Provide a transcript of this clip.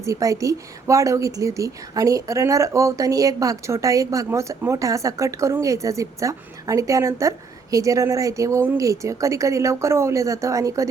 Zip आहे ती वाढव घेतली होती. आणि रनर ओवताना एक भाग छोटा एक भाग मोठा असा कट करून घ्यायचा झीपचा आणि त्यानंतर हे जे रनर आहे ते वळून घ्यायचे. कधी कधी लवकर ओवले जातं आणि कधी.